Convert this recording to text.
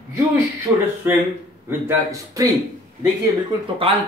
You should swim with the stream. देखिए बिल्कुल तुकांत।